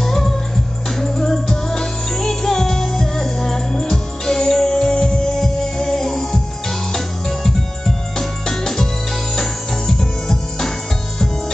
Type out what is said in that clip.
ずっと見てたなんて。